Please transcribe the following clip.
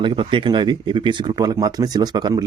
వాళ్ళకి ప్రత్యేకంగా ఇది ఏపీపీఎస్సీ గ్రూప్ వాళ్ళకి మాత్రమే సిలబస్ ప్రకారం.